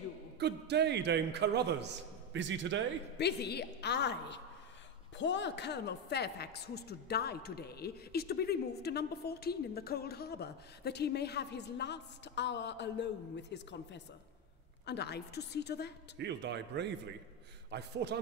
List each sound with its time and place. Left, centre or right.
0.4 s a man's voice: right
3.2 s a woman's voice: left
16.2 s a man's voice: right